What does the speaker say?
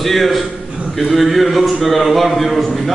Και του Αγίου Ενδόξου Μεγαλομάρτυρος.